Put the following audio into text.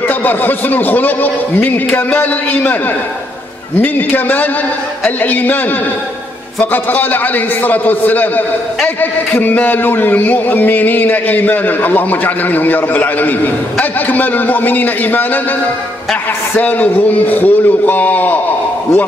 يعتبر حسن الخلق من كمال الإيمان، من كمال الإيمان. فقد قال عليه الصلاة والسلام: أكمل المؤمنين إيمانا، اللهم اجعلنا منهم يا رب العالمين، أكمل المؤمنين إيمانا أحسنهم خلقا.